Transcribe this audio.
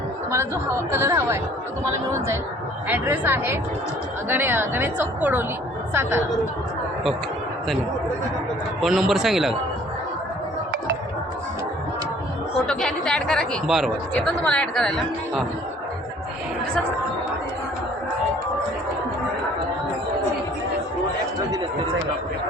तुम्हाला जो हवा कलर हवा आहे तो तुम्हाला मिळून जाईल. ॲड्रेस आहे गणेश चौक, कोडोली, सातारा. ओके, धन्यवाद. फोन नंबर सांगितला का? फोटो घ्या आणि ॲड करा की. बरं बरं. येतो ना तुम्हाला ॲड करायला. हां.